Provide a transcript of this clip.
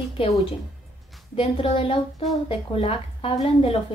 Que huyen. Dentro del auto de Colac hablan de la